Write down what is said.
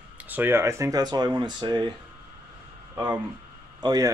So yeah, I think that's all I want to say. Oh yeah,